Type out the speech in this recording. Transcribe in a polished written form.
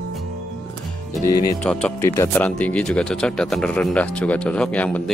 Jadi ini cocok di dataran tinggi juga cocok, dataran rendah juga cocok. Yang penting